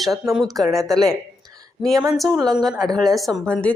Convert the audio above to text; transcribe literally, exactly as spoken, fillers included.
नमूद करण्यात आले. नियमांचं उल्लंघन आढळल्यास संबंधित.